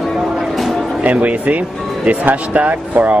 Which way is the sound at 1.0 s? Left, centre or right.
Right.